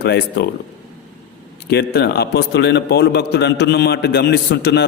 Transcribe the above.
క్రైస్తవులు. కీర్తన అపోస్తలుడైన పౌలు భక్తుడు అంటున్న మాట గమనిస్తుంటున్నారు.